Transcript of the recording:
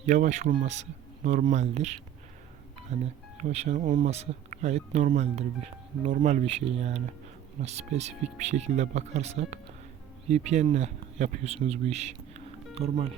Yavaş olması normaldir. Hani yavaş olması gayet normaldir, normal bir şey yani. Buna spesifik bir şekilde bakarsak VPN'le yapıyorsunuz bu iş. Normal.